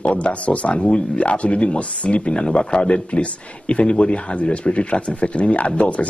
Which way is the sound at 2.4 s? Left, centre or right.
Centre.